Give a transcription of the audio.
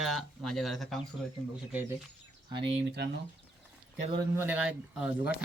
माझ्या घराचं काम सुरू आहे, तुम्ही बघू शकता इथे. आणि मित्रांनो, त्याचबरोबर तुम्हाला काय जुगाड.